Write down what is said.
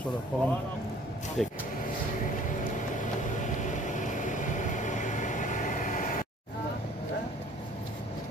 Sonra Palamut. Peki.